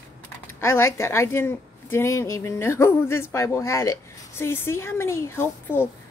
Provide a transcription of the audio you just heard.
I like that. I didn't even know this Bible had it. So you see how many helpful